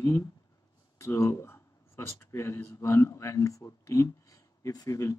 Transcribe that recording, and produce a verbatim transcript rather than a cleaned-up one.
So first pair is one and fourteen. If we will